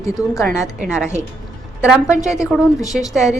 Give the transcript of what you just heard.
निधीतून करण्यात येणार आहे. ग्रामपंचायतीकडून विशेष तयारी.